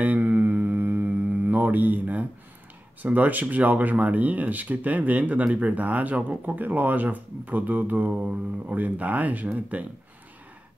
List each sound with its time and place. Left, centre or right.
0.0 s mantra: right
3.0 s speech: right